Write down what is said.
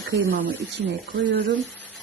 Kıymamı içine koyuyorum.